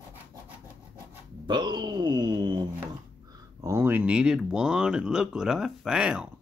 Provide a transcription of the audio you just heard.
Boom! Only needed one, and look what I found.